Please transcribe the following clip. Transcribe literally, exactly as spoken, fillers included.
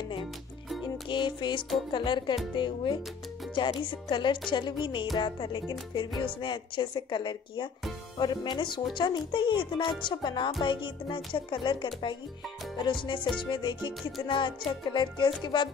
है। इनके फेस को कलर करते हुए बेचारी से कलर चल भी नहीं रहा था, लेकिन फिर भी उसने अच्छे से कलर किया। और मैंने सोचा नहीं था ये इतना अच्छा बना पाएगी, इतना अच्छा कलर कर पाएगी, पर उसने सच में देखिए कितना अच्छा कलर किया। उसके बाद।